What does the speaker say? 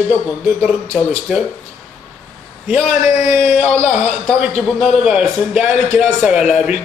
Dokundu, dırın çalıştı. Yani Allah tabii ki bunları versin. Değerli kiraz severler.